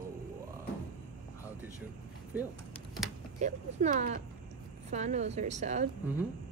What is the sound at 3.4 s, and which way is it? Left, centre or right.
A woman's voice, right.